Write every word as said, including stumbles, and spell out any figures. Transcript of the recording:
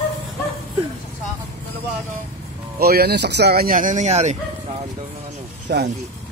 Saksakan ng dalawa, ano? Oh, yan yung saksakan niya. Ano nangyari? Saan daw ng ano? Saan?